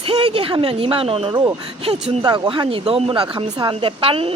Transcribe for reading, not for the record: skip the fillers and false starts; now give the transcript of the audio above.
3개 하면 2만 원으로 해준다고 하니 너무나 감사한데.